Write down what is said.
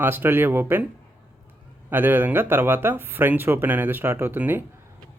Australia open, అదేవిధంగా తర్వాత French open అనేది స్టార్ట్ అవుతుంది.